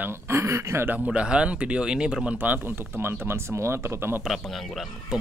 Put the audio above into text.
Mudah-mudahan video ini bermanfaat untuk teman-teman semua, terutama para pengangguran.